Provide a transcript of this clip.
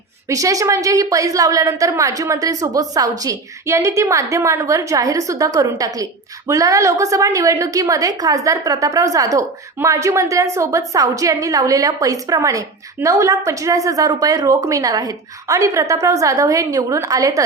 विशेष म्हणजे ही पैज लावल्यानंतर माजी मंत्री सुबोध सावजी यांनी ती माध्यमांवर जाहीर सुद्धा करून टाकली. बुलढाणा लोकसभा निवडणुकीमध्ये खासदार प्रतापराव जाधव माजी मंत्र्यांसोबत सावजी यांनी लावलेल्या पैजप्रमाणे 9,45,000 रुपये रोख मिळणार आहेत आणि प्रतापराव जाधव हे निवडून आले तर.